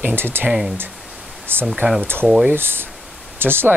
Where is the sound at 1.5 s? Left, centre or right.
Right.